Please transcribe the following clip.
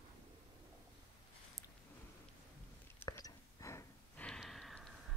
Good.